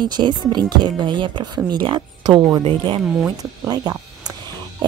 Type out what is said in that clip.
Gente, esse brinquedo aí é pra família toda, ele é muito legal.